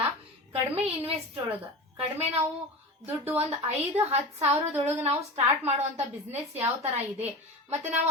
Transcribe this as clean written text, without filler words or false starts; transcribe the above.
ಕಡಿಮೆ ಇನ್ವೆಸ್ಟ್ ಒಳಗ, ಕಡಿಮೆ ನಾವು ದುಡ್ಡು ಒಂದು 5-10 ಸಾವಿರದೊಳಗೆ ನಾವು ಸ್ಟಾರ್ಟ್ ಮಾಡುವಂತ ಬಿಸ್ನೆಸ್ ಯಾವ ತರ ಇದೆ ಮತ್ತೆ ನಾವು.